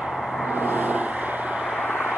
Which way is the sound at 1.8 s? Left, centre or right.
Left.